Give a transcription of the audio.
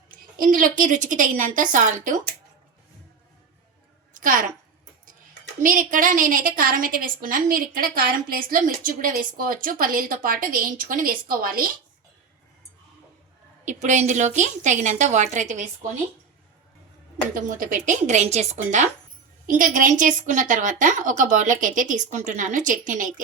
ఇందులోకి రుచికి తగినంత సాల్టు, కారం. మీరు ఇక్కడ నేనైతే కారం అయితే వేసుకున్నాను. మీరు ఇక్కడ కారం ప్లేస్లో మిర్చి కూడా వేసుకోవచ్చు. పల్లీలతో పాటు వేయించుకొని వేసుకోవాలి. ఇప్పుడు ఇందులోకి తగినంత వాటర్ అయితే వేసుకొని ఇంకా మూత పెట్టి గ్రైండ్ చేసుకుందాం. ఇంకా గ్రైండ్ చేసుకున్న తర్వాత ఒక బౌల్లోకి అయితే తీసుకుంటున్నాను చట్నీని అయితే.